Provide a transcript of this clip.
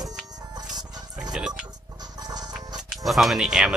If I can get it. What if I'm in the Amazon?